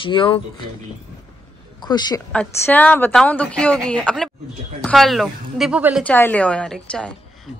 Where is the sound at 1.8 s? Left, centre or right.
Centre.